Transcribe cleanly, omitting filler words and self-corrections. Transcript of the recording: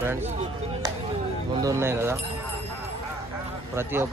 Friends ముందు ఉన్నాయి కదా ప్రతి ఒక్క.